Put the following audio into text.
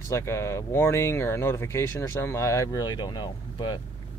It's like a warning or a notification or something. I really don't know, but.